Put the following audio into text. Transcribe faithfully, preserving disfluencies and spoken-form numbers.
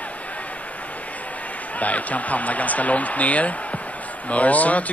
Bergkamp hamnar ganska långt ner. Merson. Ja, jag.